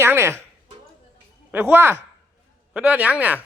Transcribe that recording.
หยังเนี่ย แม่ครัว เพิ่นเอิ้นหยังเนี่ย